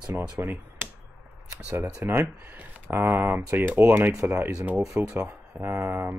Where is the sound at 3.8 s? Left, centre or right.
Right.